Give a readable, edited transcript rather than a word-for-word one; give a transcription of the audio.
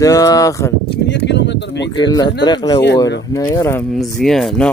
داخل 8 كيلومتر. ما كاين لا طريق لا والو. هنايا راه مزيانه.